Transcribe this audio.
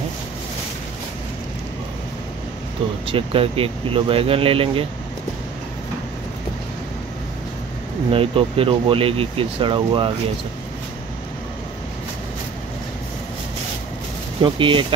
तो चेक करके 1 किलो बैगन ले लेंगे, नहीं तो फिर वो बोलेगी कि सड़ा हुआ आ गया सर, क्योंकि एक।